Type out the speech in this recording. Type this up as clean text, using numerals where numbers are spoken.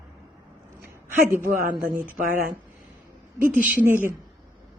Hadi bu andan itibaren bir düşünelim.